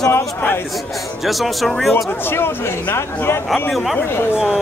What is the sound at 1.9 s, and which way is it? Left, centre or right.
Speech, left.